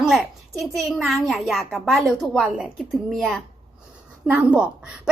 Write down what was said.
แหละ จริง ๆ นางอยากกลับบ้านเร็วทุกวันแหละคิดถึงเมีย นางบอกไป